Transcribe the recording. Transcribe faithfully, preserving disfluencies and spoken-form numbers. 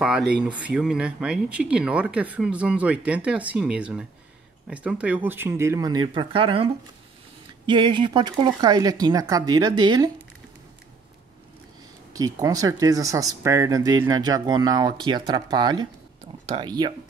Falha aí no filme, né? Mas a gente ignora que é filme dos anos oitenta, é assim mesmo, né? Mas tanto aí o rostinho dele maneiro pra caramba. E aí a gente pode colocar ele aqui na cadeira dele, que com certeza essas pernas dele na diagonal aqui atrapalha. Então tá aí, ó.